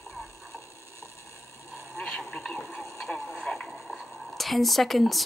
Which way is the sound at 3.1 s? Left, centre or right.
Centre.